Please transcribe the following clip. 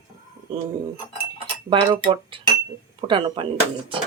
12 পট ফুটানো পানি দিয়েছি।